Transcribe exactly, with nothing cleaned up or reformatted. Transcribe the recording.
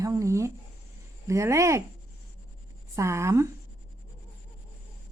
ห้องนี้ เหลือเลข สาม